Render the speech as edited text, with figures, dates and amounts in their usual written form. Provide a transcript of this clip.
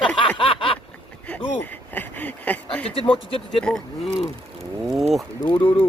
ดู จิตจิตโม จิตจิต จิตโม โอ้ ดู ดู ดู